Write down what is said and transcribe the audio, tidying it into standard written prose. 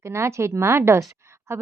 એકના છેદમાં 10. હવે.